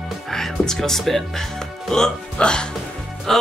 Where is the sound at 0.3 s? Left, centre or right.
Centre.